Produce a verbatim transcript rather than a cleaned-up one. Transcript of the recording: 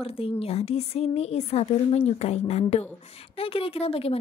Sepertinya di sini Isabel menyukai Nando. Nah, kira-kira bagaimana?